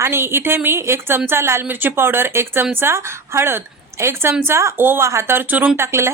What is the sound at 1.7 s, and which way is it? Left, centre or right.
A woman's voice, right.